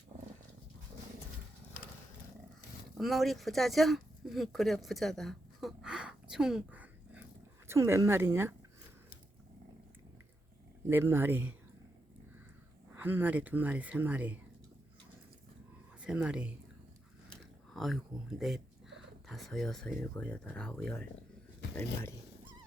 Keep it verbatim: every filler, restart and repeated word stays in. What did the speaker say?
엄마 우리 부자죠? 그래, 부자다. 총, 총 몇 마리냐? 네 마리. 한 마리, 두 마리, 세 마리. 세 마리. 아이고, 넷, 다섯, 여섯, 일곱, 여덟, 아홉, 열. 열 마리.